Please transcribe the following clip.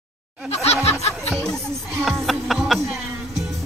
Faces pass and homebound.